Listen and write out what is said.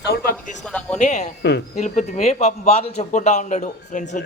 తమలపాకు తీసుకుందాము అని నిలుపుతుంది. పాపం బాధలు చెప్పుకుంటా ఉన్నాడు ఫ్రెండ్స్.